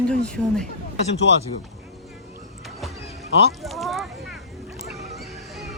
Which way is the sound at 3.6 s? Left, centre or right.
Centre.